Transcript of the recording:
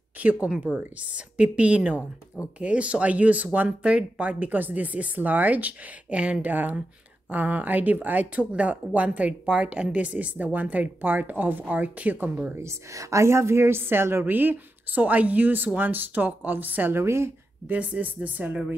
cucumbers, pipino. Okay, so I use 1/3 part because this is large, and I took the 1/3 part, and this is the 1/3 part of our cucumbers. I have here celery, so I use one stalk of celery. This is the celery.